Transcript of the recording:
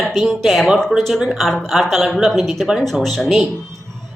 পিঙ্কটা avoid করে চলবেন, আর আর কালারগুলো আপনি দিতে পারেন, সমস্যা নেই।